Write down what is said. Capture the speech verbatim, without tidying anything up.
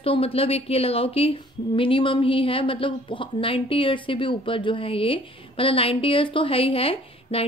तो मतलब एक ये लगाओ कि मिनिमम ही है, मतलब नाइन्टी ईयर्स से भी ऊपर जो है ये, मतलब नाइन्टी ईयर्स तो है ही है।